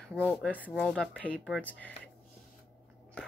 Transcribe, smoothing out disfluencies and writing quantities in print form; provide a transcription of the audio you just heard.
With rolled up paper. It's